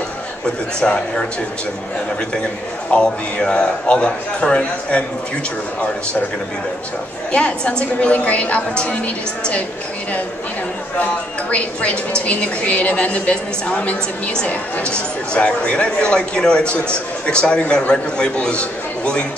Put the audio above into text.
With its heritage and everything, and all the current and future artists that are going to be there. So yeah, it sounds like a really great opportunity to create a great bridge between the creative and the business elements of music, which is exactly. And I feel like, you know, it's exciting that a record label is willing